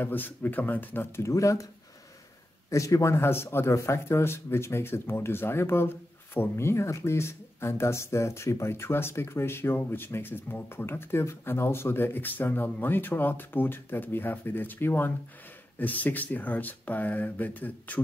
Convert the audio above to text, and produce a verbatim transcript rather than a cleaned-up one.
I would recommend not to do that. H P one has other factors which makes it more desirable, for me at least, and that's the three by two aspect ratio, which makes it more productive, and also the external monitor output that we have with H P one is sixty hertz by with two.